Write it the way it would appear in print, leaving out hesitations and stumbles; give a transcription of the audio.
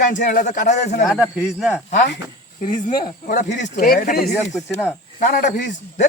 আনছেন, এটা তো কাটা যাচ্ছে না। না, ফ্রিজ না। হ্যাঁ, ফ্রিজ না, ওটা ফ্রিজ তো, এটা ফ্রিজ করছে না। না না, এটা ফ্রিজ।